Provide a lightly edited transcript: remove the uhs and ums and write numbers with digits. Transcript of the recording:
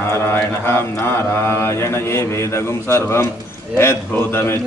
నారాయణః నారాయణ ఏ వేదగుం సర్వం యద్భూతమి.